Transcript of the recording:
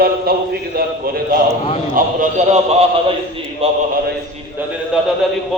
তৌফিক দান করে দাও। আমরা যারা মা হারাইছি, বাবা হারাইছি, যাদের দাদা দাদি।